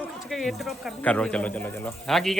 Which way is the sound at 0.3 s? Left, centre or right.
Centre.